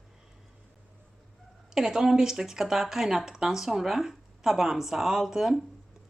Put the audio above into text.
Evet, 15 dakika daha kaynattıktan sonra tabağımıza aldım.